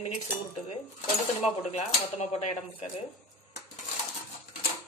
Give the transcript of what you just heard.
Minutes ஊறிட்டுது. கொஞ்சம் கொஞ்சமாக போட்டுக்கலாம், மொத்தமாக போட்டால் இடம் இருக்காது.